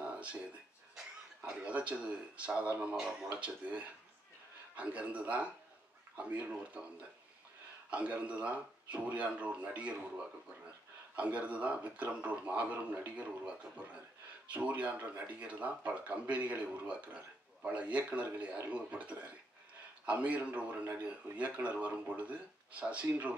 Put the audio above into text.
சேது. அது விதைச்சது சாதாரணமாக முளைச்சது. அங்கேருந்து தான் அமீர்னு ஒருத்தன் வந்தார். அங்கேருந்து தான் சூர்யான்ற ஒரு நடிகர் உருவாக்கப்படுறார். அங்கேருந்து தான் விக்ரம்ன்ற ஒரு மாபெரும் நடிகர் உருவாக்கப்படுறார். சூர்யான்ற நடிகர் தான் பல கம்பெனிகளை உருவாக்குறாரு, பல இயக்குநர்களை அறிமுகப்படுத்துகிறாரு. அமீர்ன்ற ஒரு இயக்குனர் வரும் பொழுது சசின்ற ஒரு